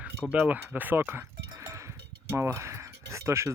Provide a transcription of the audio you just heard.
Кобила висока, мала 160.